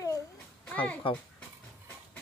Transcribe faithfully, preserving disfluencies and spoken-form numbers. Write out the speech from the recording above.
খাও খাও।